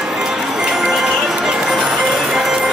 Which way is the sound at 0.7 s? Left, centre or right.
Centre.